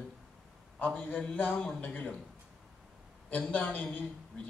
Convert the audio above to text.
അപ്പം ഇതെല്ലാം ഉണ്ടെങ്കിലും എന്താണ് ഇനി?